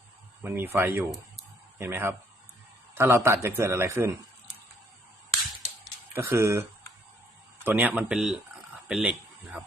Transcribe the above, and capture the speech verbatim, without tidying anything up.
มันมีไฟอยู่ เห็นไหมครับ ถ้าเราตัดจะเกิดอะไรขึ้น ก็คือ ตัวเนี้ยมันเป็นเป็นเหล็กนะครับ